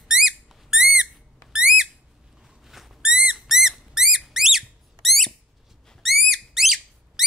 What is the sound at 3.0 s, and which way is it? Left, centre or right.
Owl, centre.